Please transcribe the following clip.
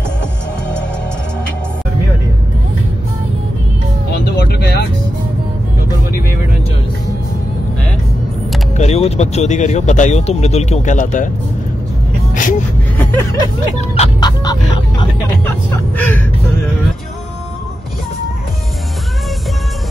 गर्मी वाली है। On the water kayaks, Toperwali wave adventures है। करियो कुछ बकचोदी करियो, बताइयो तुम मृदुल क्यों कहलाता है।